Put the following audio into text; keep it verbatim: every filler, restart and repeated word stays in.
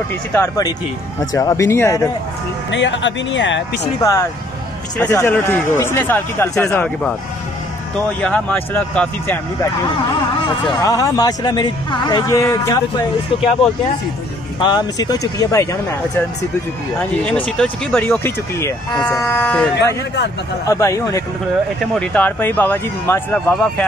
मोटी सी तार पड़ी थी। अच्छा, अभी नहीं आया इधर? नहीं, अभी नहीं आया, पिछली बार, पिछले साल। अच्छा चलो ठीक हो। पिछले साल की गल। पिछले साल की बात। तो यहाँ माशाल्लाह काफ़ी फैमिली बैठी हुई थी। अच्छा। हाँ हाँ माशाल्लाह मेरी ये क्या इसको क्या बोलते हैं? हाँ, मसीतों चुकी है भाईजान मैं। अच्छा, मसीतों चुकी है। हाँ जी, ये मसीतों चुकी, बड़ी औखी चुकी है। अच्छा, भाई। और भाई हुण एक मिनट, इत्थे मोटी तार पई बाबा जी माशाल्लाह वाह वाह।